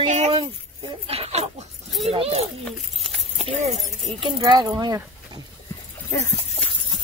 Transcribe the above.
Green one. Here, you can drag them here. Here.